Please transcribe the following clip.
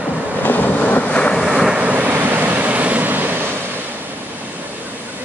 (no speech)